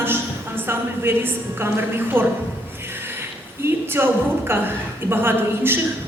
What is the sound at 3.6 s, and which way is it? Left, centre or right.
A woman's voice, right.